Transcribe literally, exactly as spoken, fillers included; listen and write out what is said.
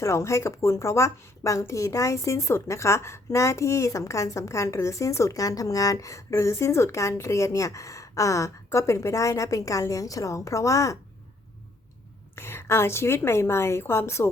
ฉลองให้กับคุณ เพราะว่าบางทีได้สิ้นสุดนะคะ หน้าที่สำคัญสำคัญหรือสิ้นสุดการทำงาน หรือสิ้นสุดการเรียนเนี่ย ก็เป็นไปได้นะเป็นการเลี้ยงฉลอง เพราะว่า ชีวิตใหม่ๆ ความสุข